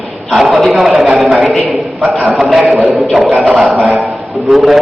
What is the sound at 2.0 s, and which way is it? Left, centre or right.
Speech, right.